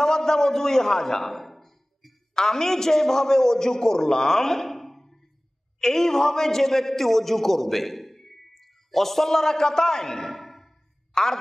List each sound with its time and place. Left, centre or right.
0.0 s a sound: centre
2.3 s a man's voice: centre
11.1 s a woman's voice: centre